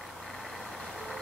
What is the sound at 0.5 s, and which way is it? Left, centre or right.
Vehicle, centre.